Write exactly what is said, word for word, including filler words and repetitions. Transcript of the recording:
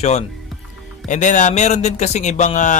And then uh, meron din kasing ibang uh,